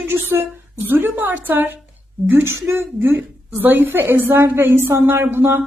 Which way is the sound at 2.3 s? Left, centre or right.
Right.